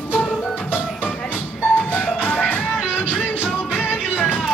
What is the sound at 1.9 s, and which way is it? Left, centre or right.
Music, left.